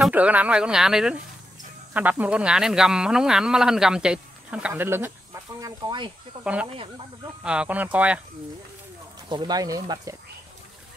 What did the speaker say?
Hôm trước con ăn ngoài con ngà này đấy. Hắn bắt một con ngà nên gầm, hắn không ngán mà là hắn gầm chạy, hắn cắm lên lưng á. Bắt con ngăn coi, cái con này hắn bắt được rồi. À, con ngăn coi à? Ừ. Có cái bay này bắt chạy.